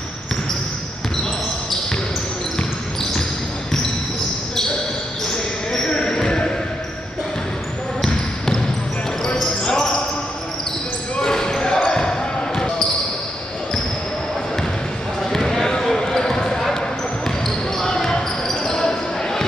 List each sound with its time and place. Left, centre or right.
5.3 s basketball bounce: centre
9.4 s basketball bounce: centre
11.1 s basketball bounce: centre
15.2 s basketball bounce: centre